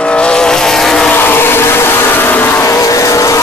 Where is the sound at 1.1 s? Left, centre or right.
Left.